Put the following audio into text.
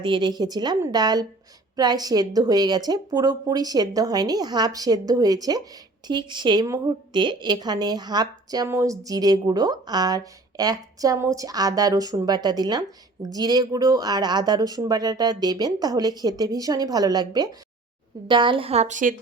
দিয়ে রেখেছিলাম। ডাল প্রায় সেদ্ধ হয়ে গেছে, পুরোপুরি সেদ্ধ হয়নি, হাফ সেদ্ধ হয়েছে। ঠিক সেই মুহূর্তে এখানে হাফ চামচ জিরে গুঁড়ো আর 1 চামচ আদা রসুন বাটা দিলাম। জিরে গুঁড়ো আর আদা রসুন বাটাটা দেবেন, তাহলে খেতে ভীষণই ভালো লাগবে। ডাল হাফ সেদ্ধ।